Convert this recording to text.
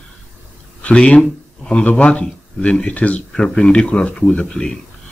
Plane on the body, then it is perpendicular to the plane.